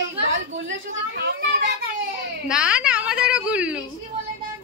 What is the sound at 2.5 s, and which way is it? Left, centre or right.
A woman's voice, centre.